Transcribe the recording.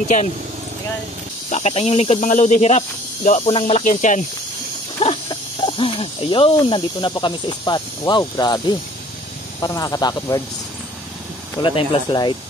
Tiyan. Bakit ang iyong lingkod mga lodi hirap? Gawa po ng malaki yan tiyan. Ayun, nandito na po kami sa spot. Wow, grabe. Parang nakakatakot, birds. Wala tayong flashlight.